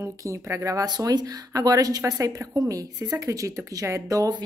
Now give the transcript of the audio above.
Lookinho pra gravações. Agora a gente vai sair pra comer. Vocês acreditam que já é 9